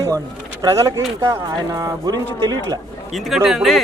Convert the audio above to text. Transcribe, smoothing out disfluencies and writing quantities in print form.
ప్రజలకి ఇంకా ఆయన గురించి తెలియట్లే. ఎందుకంటే అండి.